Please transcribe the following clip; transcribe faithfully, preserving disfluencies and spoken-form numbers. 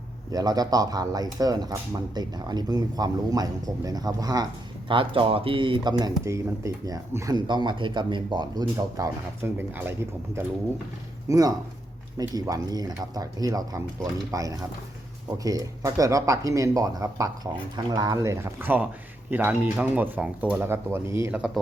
เดี๋ยวเราจะต่อผ่าน riser นะครับ มันติดนะครับ อันนี้เพิ่งเป็นความรู้ใหม่ของผมเลยนะครับ ว่าการ์ดจอที่ตำแหน่ง G มันติดเนี่ย มันต้องมา test กับเมนบอร์ดรุ่นเก่าๆนะครับ ซึ่งเป็นอะไรที่ผมเพิ่งจะรู้เมื่อไม่กี่วันนี้เองนะครับจากที่เราทำตัวนี้ไปนะครับ โอเค ถ้าเกิดว่าปักที่เมนบอร์ดนะครับ ปักของทั้งร้านเลยนะครับ ก็ที่ร้านมีทั้งหมด สอง ตัวแล้วก็ตัวนี้แล้วก็ตัว